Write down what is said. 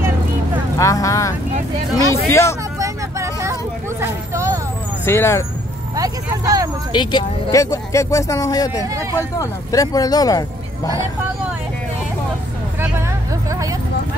Ajá. Misión. Bueno para hacer las pupusas y todo. Sí, la... Hay que ser dólar, muchachos. ¿Y qué cuestan los ayotes? 3 por el dólar. 3 por el dólar. Yo le pago estos. Los tres ayotes.